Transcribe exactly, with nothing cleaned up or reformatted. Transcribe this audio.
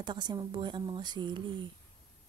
Ata kasi mabuhay ang mga sili.